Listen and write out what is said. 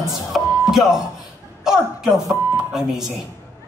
Go. Or go I'm easy.